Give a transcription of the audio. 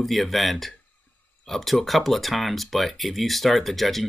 The event up to a couple of times, but if you start the judging